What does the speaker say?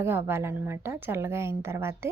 అవ్వాలన్నమాట. చల్లగా అయిన తర్వాతే.